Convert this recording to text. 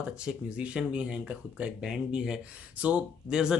अच्छे एक म्यूजिशियन भी हैं, इनका खुद का एक बैंड भी है। So there is a